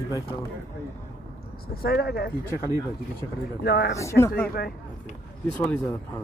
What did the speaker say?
eBay for that one? Say that again. Did you check on eBay? Did you check on eBay? No, I haven't checked on eBay. Okay. This one is a pound.